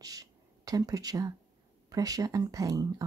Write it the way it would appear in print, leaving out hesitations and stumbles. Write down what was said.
Temperature, pressure and pain are